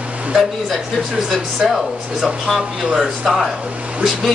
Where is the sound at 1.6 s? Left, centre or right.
Centre.